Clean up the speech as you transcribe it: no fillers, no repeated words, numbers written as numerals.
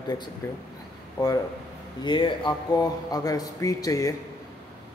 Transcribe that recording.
देख सकते हो। और ये आपको अगर स्पीड चाहिए।